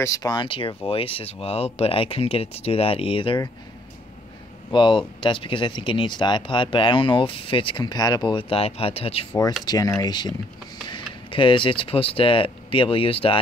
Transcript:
Respond to your voice as well, but I couldn't get it to do that either. Well, that's because I think it needs the iPod, but I don't know if it's compatible with the iPod Touch 4th generation, because it's supposed to be able to use the